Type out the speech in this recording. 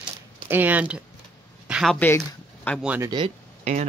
And how big I wanted it. And